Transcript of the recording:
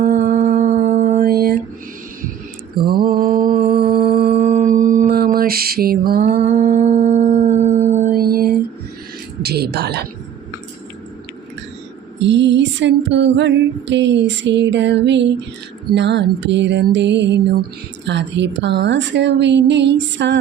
ஓம் நம சிவாய. ஜெய் பாலா. ஈசன் புகழ் பேசிடவே நான் பிறந்தேனோ, அதை பாசவினை.